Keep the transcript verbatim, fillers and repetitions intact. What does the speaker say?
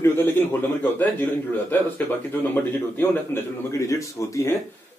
नहीं होता, लेकिन होल नंबर क्या होता है, जीरो इंक्लूड होता है। उसके बाकी जो नंबर डिजिट होती है वो नेचुरल नंबर की डिजिट्स होती हैं।